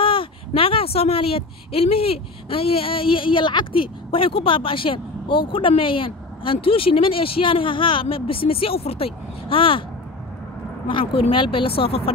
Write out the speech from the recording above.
Naagaha Soomaaliyeed ilmihii iyo lacagtii waxay ku baaba'asheen oo ku dhammeeyeen antuushi niman Eeshiyaanaha, haa, businessya u furtay. Haa, waxaan ku idhi meel bay la soo.